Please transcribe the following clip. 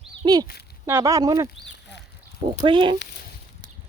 นี่หน้าบ้านมื้อนั้น ปลูกไว้แห้ง